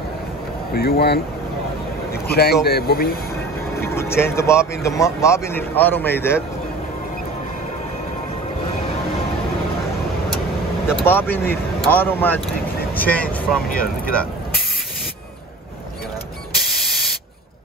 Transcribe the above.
Do you want change the bobbin? You could change the bobbin. The bobbin is automated. The bobbin is automatically changed from here. Look at that. Look at that.